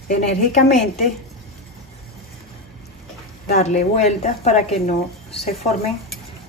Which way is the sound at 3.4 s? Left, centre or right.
Left.